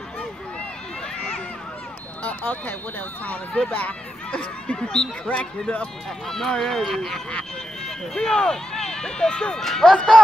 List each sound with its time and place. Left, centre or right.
2.2 s speech: left
4.8 s speech: centre
5.3 s speech: left
6.2 s speech: centre
9.6 s speech: centre